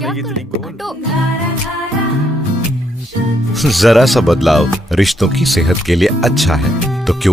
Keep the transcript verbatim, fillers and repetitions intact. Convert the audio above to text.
जरा सा बदलाव रिश्तों की सेहत के लिए अच्छा है, तो क्यों।